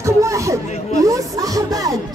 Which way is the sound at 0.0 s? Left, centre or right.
Centre.